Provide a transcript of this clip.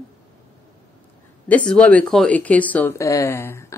This is what we call a case of.